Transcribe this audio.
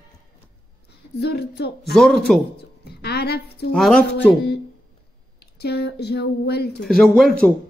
زرت. زرت. عرفت. عرفت. تجولت. تجولت.